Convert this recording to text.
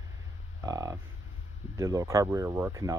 Did a little carburetor work. Now